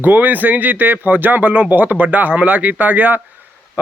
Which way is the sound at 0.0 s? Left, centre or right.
Right.